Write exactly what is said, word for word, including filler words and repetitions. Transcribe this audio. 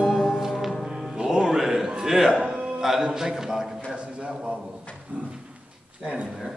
Glory. Yeah. I didn't think about it. I could pass these out while I was standing there.